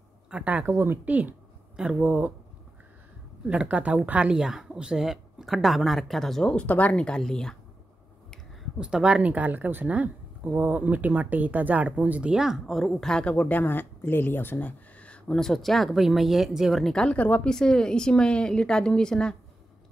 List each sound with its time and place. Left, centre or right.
0.3 s speech: centre
0.7 s speech: right
1.0 s speech: right
3.4 s a woman's voice: centre
6.5 s a woman's voice: left
8.7 s speech: centre
12.3 s a woman's voice: centre
15.4 s a woman's voice: centre
16.8 s a woman's voice: centre
17.5 s a woman's voice: centre